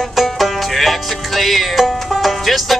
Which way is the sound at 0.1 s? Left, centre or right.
Centre.